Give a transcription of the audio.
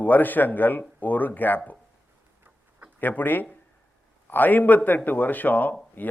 வருஷங்கள் ஒரு கேப். எப்படி? 58 வருஷம்.